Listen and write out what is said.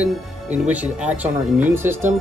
In which it acts on our immune system.